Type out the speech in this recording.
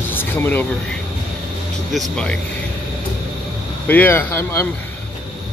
It's coming over to this bike. But yeah, I'm.